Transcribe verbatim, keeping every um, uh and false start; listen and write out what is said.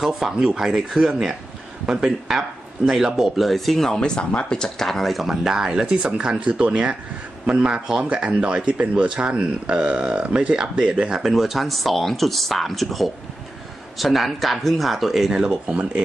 เขาฝังอยู่ภายในเครื่องเนี่ย มันเป็นแอปในระบบเลย ซึ่งเราไม่สามารถไปจัดการอะไรกับมันได้ และที่สำคัญคือตัวเนี้ยมันมาพร้อมกับ Android ที่เป็นเวอร์ชันเอ่อไม่ใช่อัปเดตด้วยฮะ เป็นเวอร์ชันสองจุดสามจุดหก ฉะนั้นการพึ่งพาตัวเองในระบบของมันเอง